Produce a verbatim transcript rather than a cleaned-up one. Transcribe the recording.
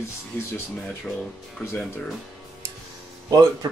He's, he's just a natural presenter. Well,